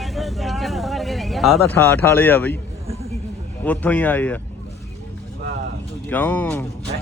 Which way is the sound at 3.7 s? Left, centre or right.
Centre.